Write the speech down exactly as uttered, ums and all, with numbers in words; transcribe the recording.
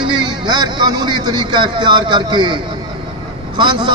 गैर कानूनी तरीका इख्तियार करके खान।